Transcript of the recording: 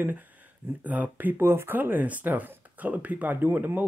People of color and stuff. Colored people are doing the most.